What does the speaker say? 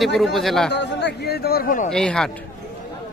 উপজেলা এই হাট।